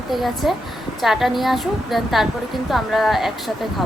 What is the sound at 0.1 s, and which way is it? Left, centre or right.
A woman's voice, centre.